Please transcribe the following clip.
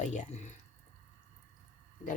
Ayan.